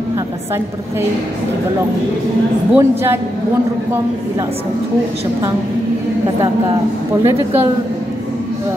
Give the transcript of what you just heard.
Ha ka san perthei ki balong bon jat bon rukom ila sothu shapang kata ka political.